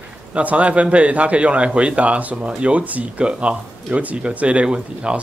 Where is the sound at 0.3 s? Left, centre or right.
Right.